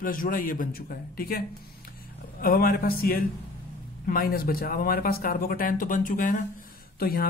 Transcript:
जोड़ा, ये बन चुका है, ठीक है। अब हमारे पास Cl- बचा। अब हमारे पास कार्बोकैटायन तो बन चुका है ना, तो यहाँ।